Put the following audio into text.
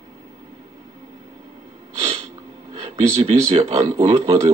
Bizi biz yapan, unutmadığımız